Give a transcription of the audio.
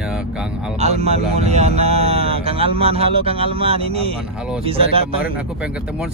Kang Alman Mulyana. Kang Alman, halo Kang Alman, ini Alman, halo. Bisa datang. Kemarin aku pengen ketemuan.